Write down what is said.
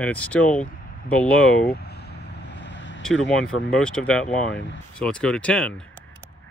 And it's still below 2 to 1 for most of that line. So let's go to 10.